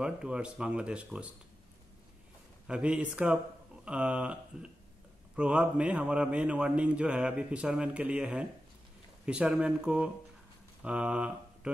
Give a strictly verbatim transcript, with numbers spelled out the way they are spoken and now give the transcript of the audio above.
Towards Bangladesh coast. अभी इसका प्रभाव में हमारा मेन वार्निंग जो है अभी फिशरमैन के लिए है। फिशरमैन को।